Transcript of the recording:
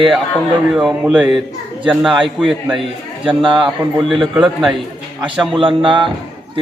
अपंग मुलं आहेत, ज्यांना ऐकू येत नाही, ज्यांना आपण बोललेलं कळत नाही, अशा मुलांना.